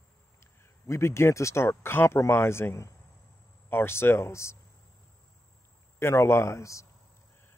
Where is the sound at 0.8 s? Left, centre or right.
Left.